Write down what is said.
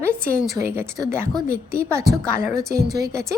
Change হয়ে গেছে। তো দেখো, দেখতেই পাচ্ছ কালারও চেঞ্জ হয়ে গেছে।